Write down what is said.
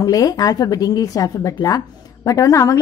அவங்களே alphabet, English ஆல்ஃபபெட்டில். But வந்து அவங்களே.